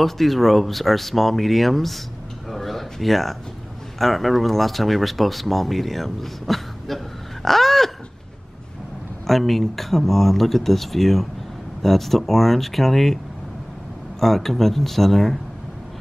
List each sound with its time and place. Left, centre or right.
0.0 s speech: centre
2.5 s a sound: centre
4.0 s speech: centre
7.4 s a sound: centre
9.3 s speech: centre
14.2 s speech: centre